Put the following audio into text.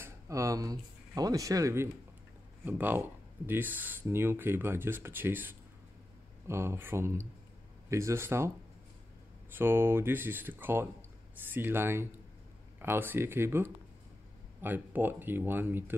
I want to share a bit about this new cable I just purchased from Laserstyle. So this is the called C-Line RCA cable. I bought the 1 meter.